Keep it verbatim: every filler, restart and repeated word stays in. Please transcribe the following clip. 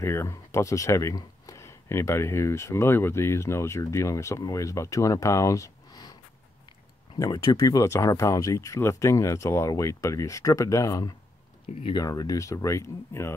Here. Plus it's heavy. Anybody who's familiar with these knows you're dealing with something that weighs about two hundred pounds. Now with two people, that's a hundred pounds each lifting. That's a lot of weight. But if you strip it down, you're gonna reduce the rate, you know,